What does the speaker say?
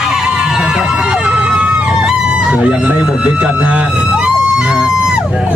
เธอยังไม่หมดฤทธิ์กันนะฮะ นะฮะ